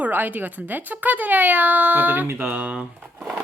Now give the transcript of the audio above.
아이디 같은데? 축하드려요. 축하드립니다.